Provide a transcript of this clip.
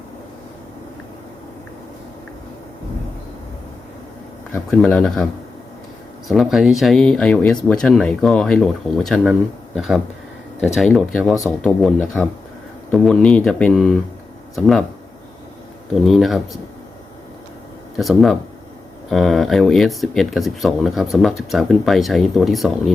ครับขึ้นมาแล้วนะครับ สำหรับใครที่ใช้ iOS เวอร์ชันไหนก็ให้โหลดของเวอร์ชันนั้นนะครับ จะใช้โหลดแค่เฉพาะ 2 ตัวบนนะครับ ตัวบนนี่จะเป็นสำหรับ ตัวนี้นะครับ จะสำหรับ iOS 11 กับ 12 นะครับสำหรับ 13 ขึ้นไปใช้ตัวที่ 2 นี้